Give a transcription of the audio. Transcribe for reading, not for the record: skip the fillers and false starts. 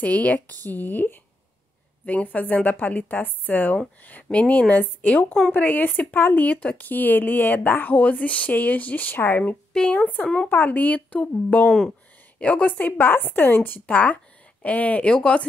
Sei aqui, venho fazendo a palitação. Meninas, eu comprei esse palito aqui, ele é da Rose Cheias de Charme. Pensa num palito bom. Eu gostei bastante, tá? Eu gosto